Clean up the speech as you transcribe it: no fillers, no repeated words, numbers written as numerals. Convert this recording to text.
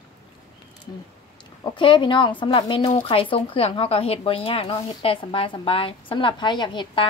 โอเคพี่น้อง สำหรับเมนูไข่ทรงเครื่องเฮาก็เฮ็ดบ่ยากเนาะ เฮ็ดได้สบายๆ สำหรับไผอยากเฮ็ดตา